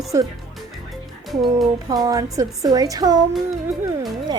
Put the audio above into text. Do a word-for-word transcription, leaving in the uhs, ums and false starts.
สุด ครูพรสุดสวยชมอื้อหือแหม